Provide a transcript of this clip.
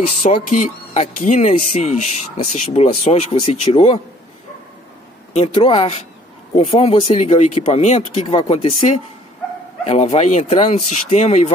Só que aqui nessas tubulações que você tirou, entrou ar. Conforme você ligar o equipamento, o que que vai acontecer? Ela vai entrar no sistema e vai